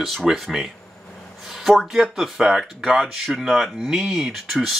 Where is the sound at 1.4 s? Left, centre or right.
Centre.